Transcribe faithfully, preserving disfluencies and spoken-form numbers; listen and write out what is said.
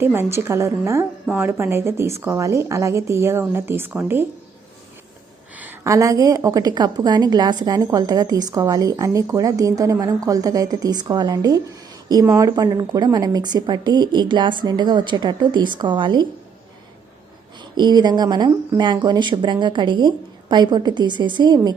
మంచి కలర్ ఉన్న మామిడి పండు అయితే తీసుకోవాలి. అలాగే తీయగా ఉన్న తీసుకోండి. అలాగే ఒకటి కప్పు కానీ గ్లాసు కానీ కొలతగా తీసుకోవాలి. అన్నీ కూడా దీంతోనే మనం కొలతగా అయితే తీసుకోవాలండి. ఈ మామిడి పండును కూడా మనం మిక్సీ పట్టి ఈ గ్లాస్ నిండుగా వచ్చేటట్టు తీసుకోవాలి. ఈ విధంగా మనం మ్యాంగోని శుభ్రంగా కడిగి పైపొట్టు తీసేసి.